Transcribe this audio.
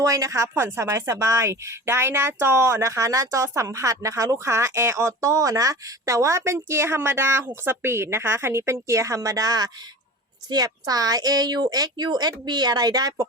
ด้วยนะคะ ผ่อนสบายๆ ได้หน้าจอนะคะ หน้าจอสัมผัสนะคะ ลูกค้า Air Auto นะ แต่ว่าเป็นเกียร์ธรรมดา 6 สปีดนะคะ คันนี้เป็นเกียร์ธรรมดา เสียบสาย AUX USB อะไรได้ปก